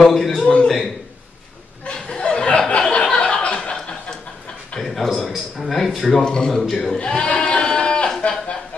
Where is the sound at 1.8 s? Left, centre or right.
Left.